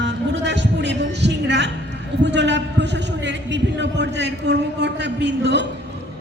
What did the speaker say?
গুরুদাসপুর এবং সিংড়া উপজেলা প্রশাসনের বিভিন্ন পর্যায়ের কর্মকর্তাবৃন্দ।